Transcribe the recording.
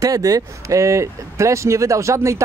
Wtedy Plesz nie wydał żadnej